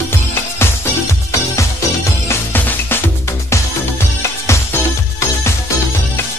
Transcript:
(no speech)